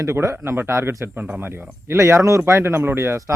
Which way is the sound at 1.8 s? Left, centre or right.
Right.